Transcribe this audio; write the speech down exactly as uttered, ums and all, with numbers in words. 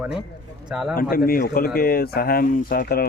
అని చాలా అంటే మీ ఒక్కరికే సహాయం సహకారాలు.